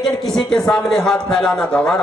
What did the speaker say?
लेकिन किसी के सामने हाथ फैलाना गवारा।